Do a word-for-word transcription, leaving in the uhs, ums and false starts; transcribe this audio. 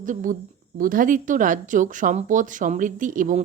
বুধাদিত্য রাজযোগ সম্পদ, সমৃদ্ধি এবং।